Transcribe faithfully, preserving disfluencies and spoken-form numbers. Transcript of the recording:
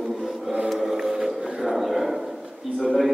ekranie i zadaje.